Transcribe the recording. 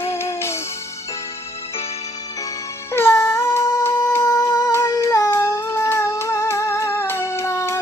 La la la la la.